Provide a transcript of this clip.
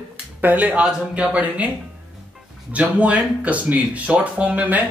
पहले आज हम क्या पढ़ेंगे, Jammu and Kashmir. Short form में मैं